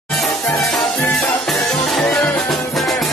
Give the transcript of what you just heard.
Dame la vida, pero vuelve.